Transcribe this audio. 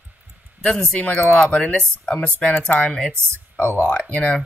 Doesn't seem like a lot, but in this span of time, it's a lot, you know?